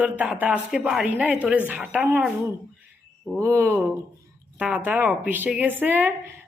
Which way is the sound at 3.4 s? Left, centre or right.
Right.